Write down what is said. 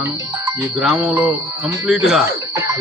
ఈ గ్రామంలో కంప్లీట్గా.